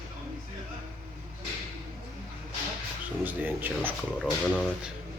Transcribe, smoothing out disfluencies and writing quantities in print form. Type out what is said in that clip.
Są zdjęcia już kolorowe nawet.